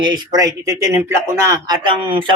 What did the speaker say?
Sprite. Ito tinimpla ko na. At ang sa